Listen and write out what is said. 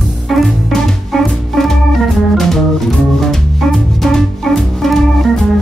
(no speech)